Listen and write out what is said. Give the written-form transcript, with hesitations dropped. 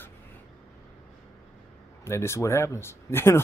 And this is what happens. You know.